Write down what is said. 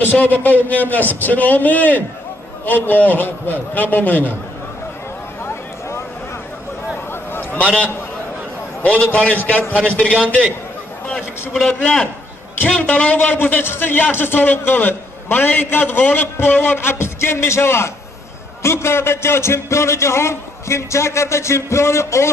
Musobaqa unga ham nasib qilsin. Amin. Allohu akbar. Kam bo'lmanglar. Mana hozir tanishtirgandek, mana shu kishi bo'ladilar. Kim da'vogar bo'lsa chiqsin, yaxshi solib qilib. Mana eng g'olib polvon Apishgan Meshavar. Du karata chempioni jahon, kimcha karata chempioni.